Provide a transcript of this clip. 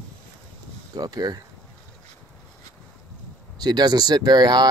Go up here. See, it doesn't sit very high.